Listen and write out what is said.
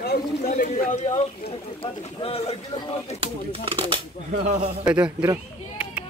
इधर, इधर।